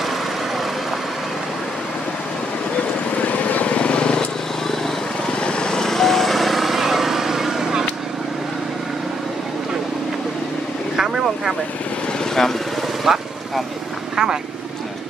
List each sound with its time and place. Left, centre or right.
3.2 s vehicle: left
5.4 s vehicle: left; by 7.8 s centre
11.0 s vehicle: centre
12.4 s vehicle: centre
13.0 s vehicle: centre